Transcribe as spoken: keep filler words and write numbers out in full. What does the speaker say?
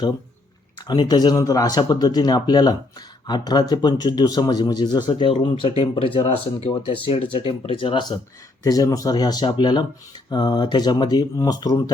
आणि त्याच्यानंतर अशा पद्धतीने आपल्याला अठरा ते पंचवीस दिवसामध्ये, म्हणजे जसं त्या रूमचं टेम्परेचर असेल किंवा त्या शेडचं टेम्परेचर असेल, त्याच्यानुसार हे असे आपल्याला त्याच्यामध्ये मशरूम.